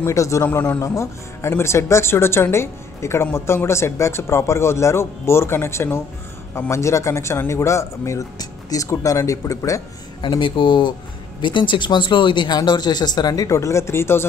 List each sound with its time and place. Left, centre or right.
0.0 s a man's voice: left
0.5 s speech: left
0.7 s a man's voice: left
8.4 s speech: left
10.2 s speech: left
11.4 s speech: left